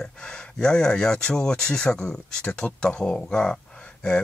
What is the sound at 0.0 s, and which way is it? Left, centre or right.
Speech, centre.